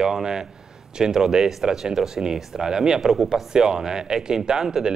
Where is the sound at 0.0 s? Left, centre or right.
Centre.